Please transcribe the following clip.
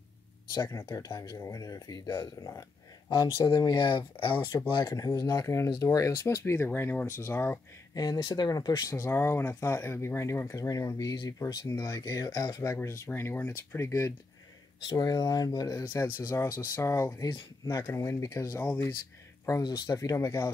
second or third time he's going to win it if he does or not. So then we have Aleister Black, and who was knocking on his door. It was supposed to be either Randy Orton or Cesaro, and they said they were going to push Cesaro, and I thought it would be Randy Orton because Randy Orton would be an easy person to, like, Aleister Black versus Randy Orton. It's a pretty good storyline, but it's at Cesaro, so Cesaro, he's not going to win because all these promos and stuff, you don't make Aleister